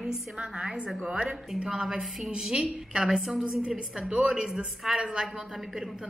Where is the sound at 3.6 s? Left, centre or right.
Right.